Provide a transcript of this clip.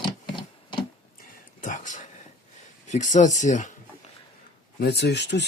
Так. Фіксація на цій штуці.